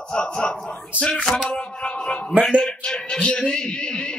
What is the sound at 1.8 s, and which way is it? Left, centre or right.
Speech, left.